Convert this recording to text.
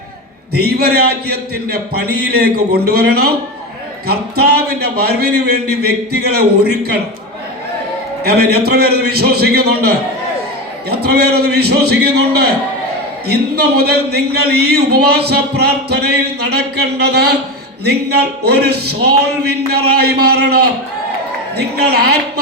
ദൈവരാജ്യത്തിന്റെ പണിയിലേക്ക് കൊണ്ടുവരണം. കർത്താവിന്റെ വരവിന് വേണ്ടി വ്യക്തികളെ ഒരുക്കണം. ആമേൻ. എത്ര പേരത് വിശ്വസിക്കുന്നുണ്ട്? എത്ര പേരത് വിശ്വസിക്കുന്നുണ്ട്? ഇന്ന് മുതൽ നിങ്ങൾ ഈ ഉപവാസ പ്രാർത്ഥനയിൽ നടക്കേണ്ടത്, നിങ്ങൾ ഒരു സോൾ വിന്നറായി മാറണം. നിങ്ങൾ ആത്മ.